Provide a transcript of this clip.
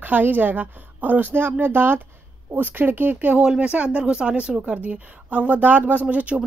खा ही जाएगा। और उसने अपने दांत उस खिड़की के होल में से अंदर घुसाने शुरू कर दिए और वो दांत बस मुझे चुभने।